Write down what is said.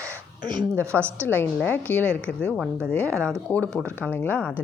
இந்த ஃபஸ்ட்டு லைனில் கீழே இருக்கிறது 9, அதாவது கோடு போட்டிருக்காங்க இல்லைங்களா, அது.